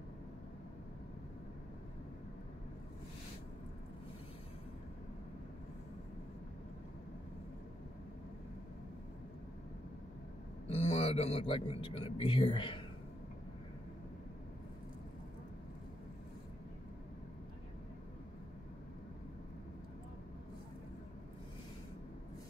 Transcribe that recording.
Well, it don't look like it's going to be here.